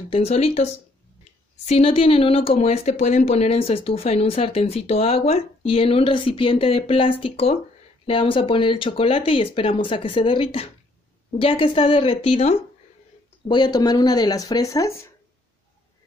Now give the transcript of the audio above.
Solitos. Si no tienen uno como este, pueden poner en su estufa en un sartencito agua y en un recipiente de plástico le vamos a poner el chocolate y esperamos a que se derrita. Ya que está derretido, voy a tomar una de las fresas.